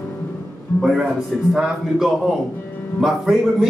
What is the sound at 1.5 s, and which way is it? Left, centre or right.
A man's voice, centre.